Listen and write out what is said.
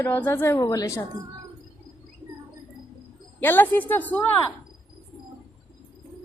রোজা যাইবো বলে সাথে। ইয়াল্লা সিস্টার সুরা।